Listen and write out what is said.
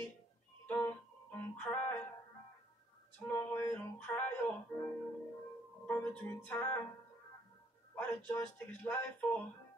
Don't cry. Tell my boy don't cry, yo. My brother doing time. Why the judge take his life for?